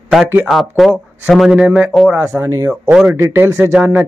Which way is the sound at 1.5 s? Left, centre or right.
Centre.